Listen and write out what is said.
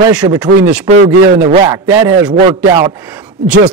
Pressure between the spur gear and the rack. That has worked out just